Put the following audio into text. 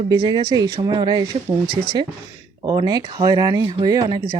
বেজে গেছে, এই সময় ওরা এসে পৌঁছেছে। অনেক হয়রানি হয়ে অনেক।